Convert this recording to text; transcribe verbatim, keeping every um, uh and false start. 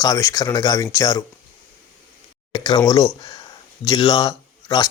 ఆవిష్కరణ గావించారు. కార్యక్రమంలో జిల్లా రాష్ట్ర.